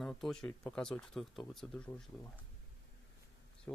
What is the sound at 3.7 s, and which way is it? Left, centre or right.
Speech, centre.